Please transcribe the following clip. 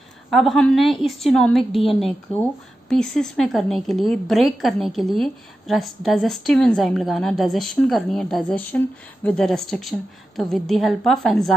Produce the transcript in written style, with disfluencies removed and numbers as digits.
अब हमने इस जीनोमिक डीएनए को पीसेस में करने के लिए, ब्रेक करने के लिए डाइजेस्टिव एंजाइम लगाना, डाइजेशन करनी है, digestion with the restriction. तो with the help of enzyme.